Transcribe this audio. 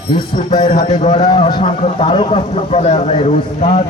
ইউসুফ ভাইয়ের হাতে গড়া অসংখ্য তারকা ফুটবলারের উস্তাদ।